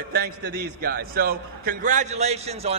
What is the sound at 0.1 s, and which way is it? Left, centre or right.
A man's voice, right.